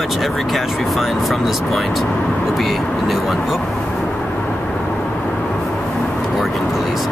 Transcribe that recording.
Much every cache we find from this point will be a new one. Oh. Oregon police.